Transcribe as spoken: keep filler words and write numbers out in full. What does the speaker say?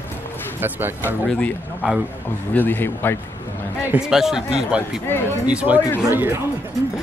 That's back. I really, I really hate white people, man. Especially these white people, man. These white people right here.